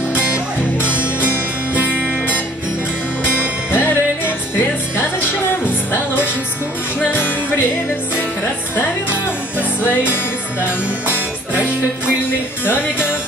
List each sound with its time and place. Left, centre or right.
1.7 s music: right
3.7 s music: left
5.5 s music: left
9.6 s music: left